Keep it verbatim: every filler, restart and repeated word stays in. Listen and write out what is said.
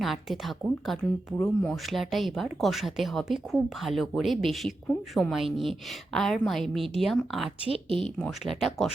নাড়তে থাকুন, কারণ পুরো মশলাটা এবার কষাতে হবে খুব ভালো করে বেশিক্ষণ সময় নিয়ে। আর মিডিয়াম আঁচে এই মশলাটা কষা।